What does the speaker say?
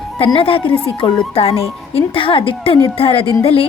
ತನ್ನದಾಗಿರಿಸಿಕೊಳ್ಳುತ್ತಾನೆ. ಇಂತಹ ದಿಟ್ಟ ನಿರ್ಧಾರದಿಂದಲೇ.